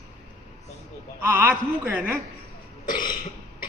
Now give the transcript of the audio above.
આ હાથ મૂકે ને.